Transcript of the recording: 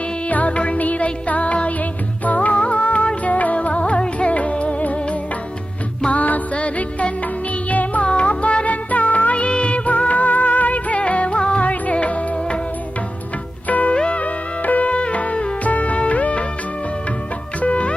அருள் நிறைத்தாயே வாழ்க வாழ்க. மாசரு கன்னியே மாபரந்தாயே வாழ்க வாழ்க.